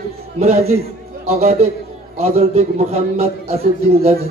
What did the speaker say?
Miraziz Og'abek Odilbek Muhammad Asliddin.